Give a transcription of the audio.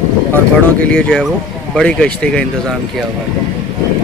और बड़ों के लिए जो है वो बड़ी कश्ती का इंतज़ाम किया हुआ है।